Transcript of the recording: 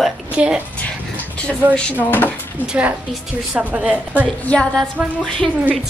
Get to devotional and to at least hear some of it. But yeah, that's my morning routine.